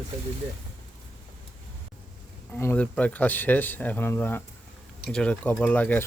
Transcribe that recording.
আমাদের প্রায় কাজ শেষ। এখন আমরা মিটারের কভার লাগিয়ে।